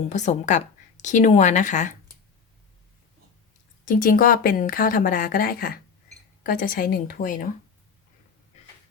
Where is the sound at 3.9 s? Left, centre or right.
Left.